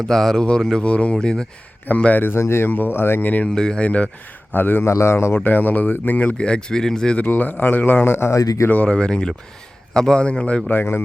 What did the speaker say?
താറ് 4x4ഉം കൂടി കമ്പാരിസൺ ചെയ്യുമ്പോൾ അതെങ്ങനെയുണ്ട്, അതിന്റെ അത് നല്ലതാണോ പൊട്ടയാന്നുള്ളത് നിങ്ങൾക്ക് എക്സ്പീരിയൻസ് ചെയ്തിട്ടുള്ള ആളുകളാണ് ആയിരിക്കുമല്ലോ കുറേ പേരെങ്കിലും. അപ്പോൾ നിങ്ങളുടെ അഭിപ്രായങ്ങൾ.